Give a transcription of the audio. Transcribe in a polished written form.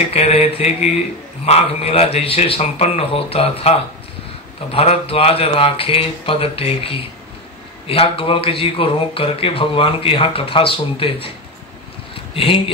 कह रहे थे कि माघ मेला जैसे संपन्न होता था तो भरद्वाज राखे पद टेकी, याज्ञवल्क्य जी को रोक करके भगवान की यहाँ कथा सुनते थे। यही।